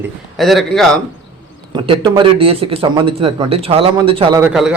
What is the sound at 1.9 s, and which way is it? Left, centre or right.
Speech, centre.